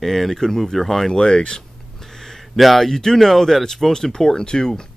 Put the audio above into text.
and they couldn't move their hind legs. Now, you do know that it's most important to